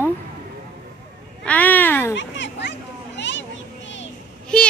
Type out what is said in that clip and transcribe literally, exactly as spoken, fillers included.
Ah. Here.